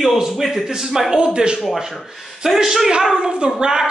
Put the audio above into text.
With it. This is my old dishwasher. So I'm going to show you how to remove the rack.